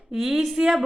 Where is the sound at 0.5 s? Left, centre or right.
Right.